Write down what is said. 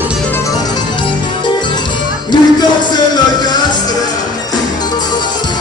Νύχτα ξελογιάστρα.